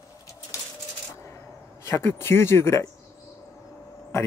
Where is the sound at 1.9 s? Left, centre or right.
Left.